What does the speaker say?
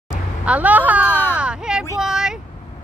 Aloha! Hey, boy!